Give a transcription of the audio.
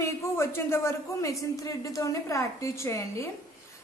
మీకు వచ్చేంత వరకు మెషిన్ థ్రెడ్తోనే ప్రాక్టీస్ చేయండి.